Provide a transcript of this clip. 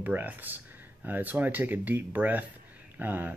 Breaths. It's when I take a deep breath.